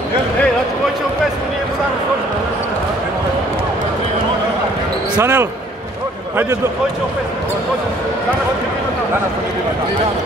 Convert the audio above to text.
Ej, znači koju ćemo pesmu, nije mu danas rođendan. Sanel, ajde do... Koju ćemo pesmu? Danas je bio dan. Danas je bio dan.